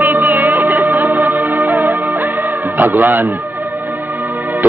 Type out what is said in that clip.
दीजिए। भगवान।